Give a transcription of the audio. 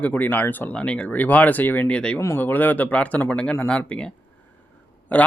இருக்கக்கூடிய நாள்னு சொல்லலாம். நீங்கள் வழிபாடு செய்ய வேண்டிய தெய்வம் உங்கள் குலதெய்வத்தை பிரார்த்தனை பண்ணுங்கள், நல்லா இருப்பீங்க.